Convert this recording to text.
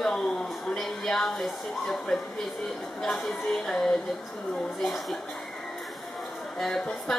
On améliore le site pour le plus grand plaisir de tous nos invités. Pour vous parler